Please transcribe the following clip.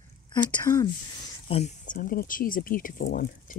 A ton. So I'm going to choose a beautiful one to